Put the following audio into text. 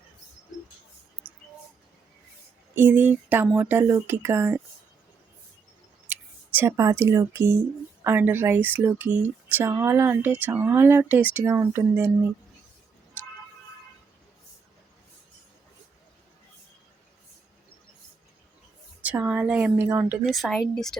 ఇది టమోటాలోకి చపాతీలోకి అండ్ రైస్లోకి చాలా అంటే చాలా టేస్ట్గా ఉంటుందండి. చాలా యమ్మీగా ఉంటుంది. Side dish.